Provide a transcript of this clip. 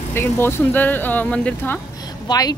लेकिन बहुत सुंदर मंदिर था। वाइट।